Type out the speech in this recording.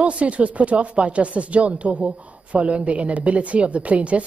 Lawsuit was put off by Justice John Tsoho following the inability of the plaintiffs